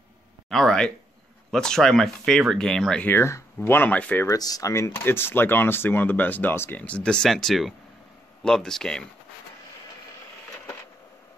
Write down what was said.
Alright, let's try my favorite game right here. One of my favorites. I mean, it's like honestly one of the best DOS games. Descent 2. Love this game.